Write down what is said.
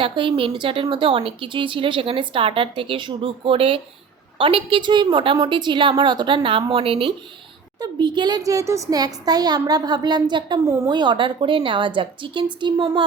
দেখো, এই মেনু চার্টের মধ্যে অনেক কিছুই ছিল, সেখানে স্টার্টার থেকে শুরু করে অনেক কিছুই মোটামুটি ছিল, আমার অতটা নাম মনে নেই। তো বিকেলের যেহেতু স্ন্যাক্স, তাই আমরা ভাবলাম যে একটা মোমোই অর্ডার করে নেওয়া যাক। Chicken steam momo.